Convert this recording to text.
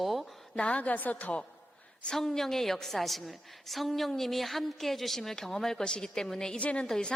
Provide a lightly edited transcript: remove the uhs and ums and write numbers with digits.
나아가서 더 성령의 역사하심을, 성령님이 함께 해주심을 경험할 것이기 때문에 이제는 더 이상